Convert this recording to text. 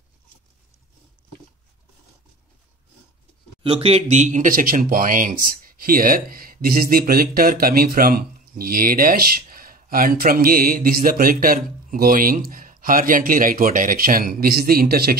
Locate the intersection points. Here, this is the projector coming from A dash, and from A, this is the projector going horizontally rightward direction. This is the intersection.